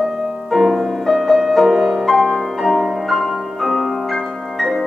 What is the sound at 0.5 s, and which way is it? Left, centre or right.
Music, centre.